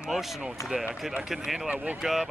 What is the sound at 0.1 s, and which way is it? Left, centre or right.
Speech, centre.